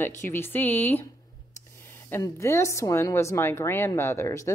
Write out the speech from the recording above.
At QVC. And this one was my grandmother's.